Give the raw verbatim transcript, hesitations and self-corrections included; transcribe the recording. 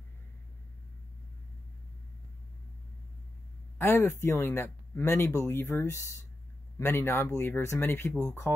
I have a feeling that many believers, many non-believers, and many people who call